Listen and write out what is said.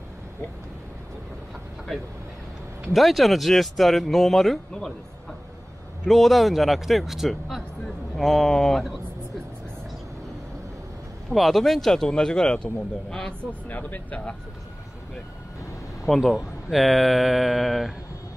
お、高いぞ、これ。大ちゃんの GS ってあれノーマル？ノーマルです。はい。ローダウンじゃなくて普通。あ、普通ですね。ああ。でも、つく、つく。多分アドベンチャーと同じぐらいだと思うんだよね。あ、そうですね。アドベンチャー、あ、そうかそうか、それぐらいか。今度、